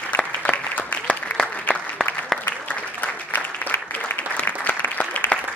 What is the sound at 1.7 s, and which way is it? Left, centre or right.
Applause, centre.